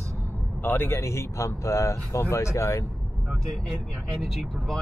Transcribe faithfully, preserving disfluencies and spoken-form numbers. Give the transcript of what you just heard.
Oh, I didn't get any heat pump uh, combos going. I'll do, you know, energy provider.